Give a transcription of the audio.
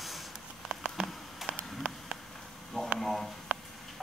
Noch einmal.